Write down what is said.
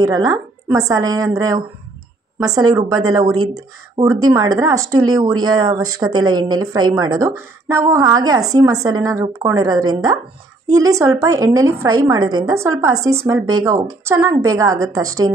ಇರಲ್ಲ. ಮಸಾಲೆ ಅಂದರೆ ಮಸಾಲೆ ರುಬ್ಬೋದೆಲ್ಲ ಹುರ್ದು ಮಾಡಿದ್ರೆ ಅಷ್ಟು ಇಲ್ಲಿ ಹುರಿಯೋ ಅವಶ್ಯಕತೆ ಇಲ್ಲ. ಎಣ್ಣೆಲಿ ಫ್ರೈ ಮಾಡೋದು ನಾವು ಹಾಗೆ ಹಸಿ ಮಸಾಲೆನ ರುಬ್ಕೊಂಡಿರೋದ್ರಿಂದ ಇಲ್ಲಿ ಸ್ವಲ್ಪ ಎಣ್ಣೆಲಿ ಫ್ರೈ ಮಾಡೋದ್ರಿಂದ ಸ್ವಲ್ಪ ಹಸಿ ಸ್ಮೆಲ್ ಬೇಗ ಹೋಗಿ ಚೆನ್ನಾಗಿ ಬೇಗ ಆಗುತ್ತೆ ಅಷ್ಟೇ.